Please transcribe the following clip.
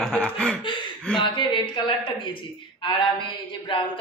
মাকে রেড কালারটা দিয়েছি, আর আমি এই যে ব্রাউন।